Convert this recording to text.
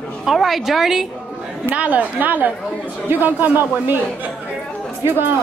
All right, Journey. Nala, you gonna come up with me. You gonna.